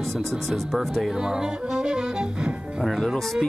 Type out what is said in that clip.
Since it's his birthday tomorrow. On our little speaker.